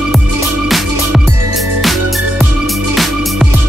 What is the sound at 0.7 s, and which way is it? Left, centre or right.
Music, centre.